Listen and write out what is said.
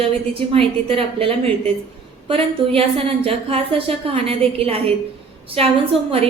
विधीची माहिती तर आपल्याला मिळतेच, परंतु या सणांच्या खास अशा कहाण्या देखील आहेत. श्रावण सोमवारी.